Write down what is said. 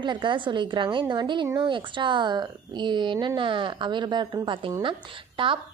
இருக்கதா சொல்லியிருக்கிறாங்க. இந்த வண்டியில் இன்னும் எக்ஸ்ட்ரா என்னென்ன அவைலபிளாக இருக்குன்னு பார்த்தீங்கன்னா டாப்.